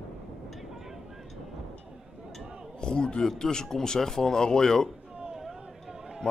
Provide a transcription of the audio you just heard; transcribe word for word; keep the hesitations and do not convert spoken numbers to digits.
Goede tussenkomst zeg van Arroyo.